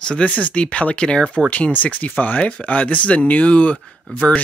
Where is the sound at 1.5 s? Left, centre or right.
Left.